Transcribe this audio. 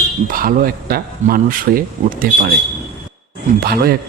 ভালো একটা মানুষ হয়ে উঠতে পারে। ভালো।